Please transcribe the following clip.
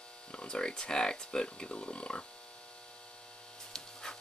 That one's already tacked, but give it a little more.